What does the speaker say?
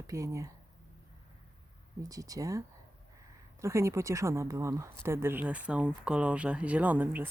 Szczepienie. Widzicie? Trochę niepocieszona byłam wtedy, że są w kolorze zielonym, że